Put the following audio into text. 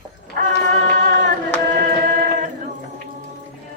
Alleluja.